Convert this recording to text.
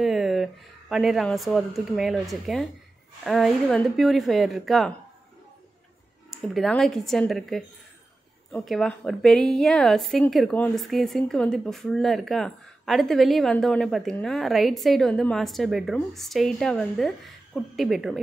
பண்ணிடுறாங்க. ஸோ அதை தூக்கி மேலே வச்சுருக்கேன். இது வந்து ப்யூரிஃபையர் இருக்கா. இப்படி தாங்க கிச்சன் இருக்குது. ஓகேவா? ஒரு பெரிய சிங்க் இருக்கும். அந்த சிங்க் வந்து இப்போ ஃபுல்லாக இருக்கா. அடுத்து வெளியே வந்தோடனே பார்த்திங்கன்னா ரைட் சைடு வந்து மாஸ்டர் பெட்ரூம், ஸ்ட்ரெயிட்டாக வந்து குட்டி பெட்ரூம்.